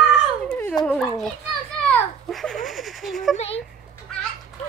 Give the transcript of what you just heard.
No.